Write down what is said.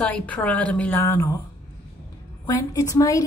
Say Prada Milano when it's made